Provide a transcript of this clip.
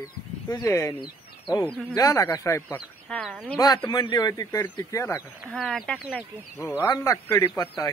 तुझे यानी. हो, झाला का स्वयंपाक? हा. भात म्हणली होती करते, केला का? हा, टाकला की. हो, आणला कडी पत्ता.